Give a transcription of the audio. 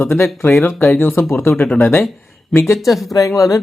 അതിന്റെ ട്രെയിലർ കഴിഞ്ഞ ദിവസം പുറത്തുവിട്ടിട്ടുണ്ടായിരുന്നേ. മികച്ച അഭിപ്രായങ്ങളാണ്.